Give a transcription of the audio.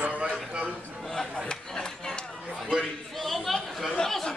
All right, you coming? Woody? Coming?